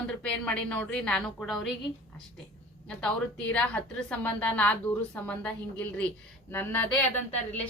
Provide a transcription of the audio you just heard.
1 ರೂಪಾಯಿ ಏನು ಮಾಡಿ ನೋಡ್ರಿ, ನಾನು ಕೂಡ ಅವ್ರಿಗೆ ಅಷ್ಟೇ. ಮತ್ತು ಅವರು ತೀರಾ ಹತ್ರ ಸಂಬಂಧ, ನಾ ದೂರ ಸಂಬಂಧ ಹಿಂಗಿಲ್ರಿ. ನನ್ನದೇ ಆದಂಥ ರಿಲೇಷನ್.